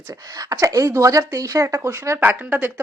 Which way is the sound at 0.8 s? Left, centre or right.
Right.